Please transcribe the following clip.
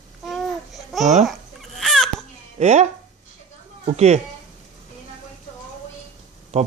Hã? É? O quê?